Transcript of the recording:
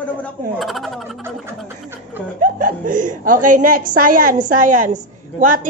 Naman ako, ma'am. Okay, next. Science, science. What